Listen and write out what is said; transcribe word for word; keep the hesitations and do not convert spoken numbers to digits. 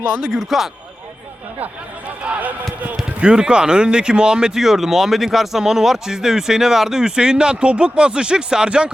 Kullandı Gürkan. Gürkan önündeki Muhammed'i gördü. Muhammed'in karşısında Manu var. Çizdi, Hüseyin'e verdi. Hüseyin'den topuk basışık. Sercan.